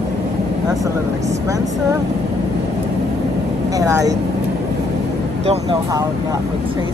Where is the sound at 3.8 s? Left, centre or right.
Centre.